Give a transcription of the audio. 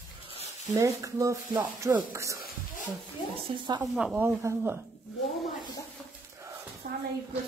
Make love, not drugs. Yeah. It says that on that wall there, look. Wall might be better.